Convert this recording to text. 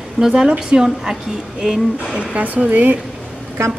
Nos da la opción aquí en el caso de campo.